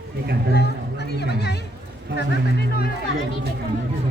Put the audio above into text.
มีการแสดงออกและมีการเข้ามาร่วมกิจกรรมในเทศ